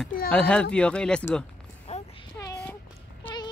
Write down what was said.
I'll help you. Okay, let's go. Okay. Can